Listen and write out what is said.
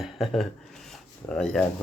So, ayan.